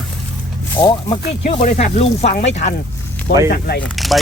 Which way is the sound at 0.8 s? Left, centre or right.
Centre.